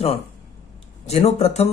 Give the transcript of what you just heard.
3, જેનો પ્રથમ.